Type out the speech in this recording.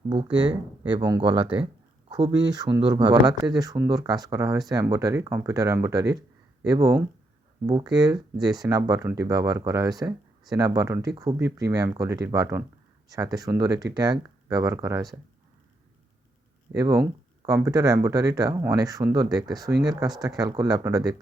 বুকে এবং গলাতে খুবই সুন্দরভাবে, গলাতে যে সুন্দর কাজ করা হয়েছে এমব্রয়ডারি, কম্পিউটার এমব্রয়ডারির, এবং বুকের যে স্ন্যাপ বাটনটি ব্যবহার করা হয়েছে, স্ন্যাপ বাটনটি খুবই প্রিমিয়াম কোয়ালিটির বাটন, সাথে সুন্দর একটি ট্যাগ ব্যবহার করা হয়েছে এবং কম্পিউটার এমব্রয়ডারিটা অনেক সুন্দর দেখতে। সুইংয়ের কাজটা খেয়াল করলে আপনারা দেখতে।